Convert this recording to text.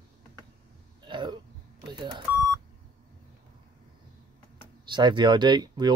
Oh, we go. Save the ID. We